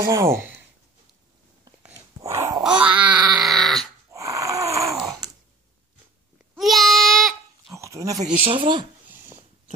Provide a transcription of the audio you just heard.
Φάω. Τον έφαγε η σαύρα.